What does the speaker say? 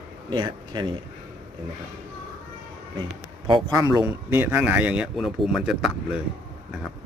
นี่ฮะแค่นี้เห็นไหมครับ นี่พอคว่ำลงนี่ถ้าหงายอย่างเงี้ยอุณหภูมิมันจะต่ำเลยนะครับ